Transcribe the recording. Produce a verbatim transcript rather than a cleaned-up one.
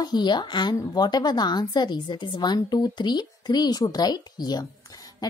Here, and whatever the answer is, that is one, two, three, three you should write here.